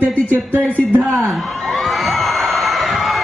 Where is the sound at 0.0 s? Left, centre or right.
Left.